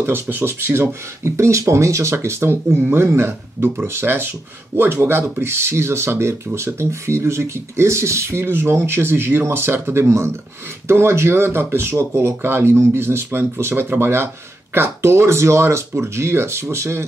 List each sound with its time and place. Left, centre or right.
0.0 s speech: right
2.1 s speech: right